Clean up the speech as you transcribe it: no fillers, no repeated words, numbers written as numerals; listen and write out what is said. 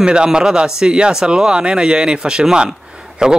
Mid amaradaasi yaase loo aaneynayaa inay fashilmaan? Xogo.